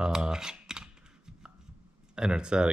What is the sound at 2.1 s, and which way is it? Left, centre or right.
Speech, right.